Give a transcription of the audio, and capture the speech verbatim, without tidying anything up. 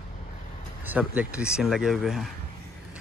सब इलेक्ट्रीशियन लगे हुए हैं।